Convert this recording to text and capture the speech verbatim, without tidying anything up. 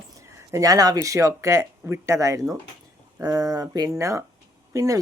ഞാൻ ആ വിഷയമൊക്കെ വിട്ടതായിരുന്നു. പിന്നെ പിന്നെ.